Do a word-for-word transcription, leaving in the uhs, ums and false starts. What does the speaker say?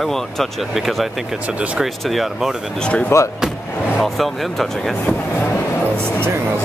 I won't touch it because I think it's a disgrace to the automotive industry, but I'll film him touching it. The steering wheel's